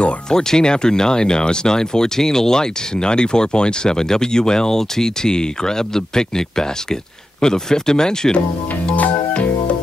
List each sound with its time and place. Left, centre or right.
0.3 s speech: left
8.9 s music: left